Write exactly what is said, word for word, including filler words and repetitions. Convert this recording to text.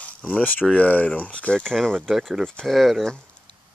A mystery item. It's got kind of a decorative pattern.